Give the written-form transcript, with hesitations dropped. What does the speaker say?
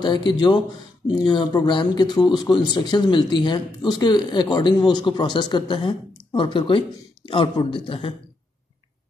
है कि जो प्रोग्राम के थ्रू उसको इंस्ट्रक्शंस मिलती हैं, उसके अकॉर्डिंग वो उसको प्रोसेस करता है और फिर कोई आउटपुट देता है।